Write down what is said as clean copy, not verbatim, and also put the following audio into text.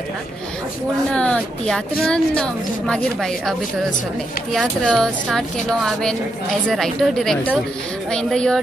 पूण तियात्रान मागीर भायर भितर सरलें. तियात्र स्टार्ट केलो हांवें as a writer director in the year.